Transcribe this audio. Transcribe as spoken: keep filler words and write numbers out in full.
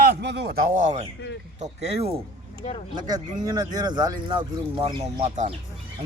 હાથમાં તો વધાવો આવે તો કેવું ન કે દુનિયાના દેરે ઝાલી ના ફીરું મારનો માતાને.